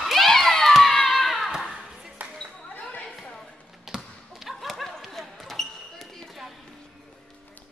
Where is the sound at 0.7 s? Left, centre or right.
Centre.